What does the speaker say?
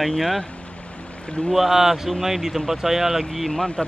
Kedua sungai di tempat saya lagi mantap.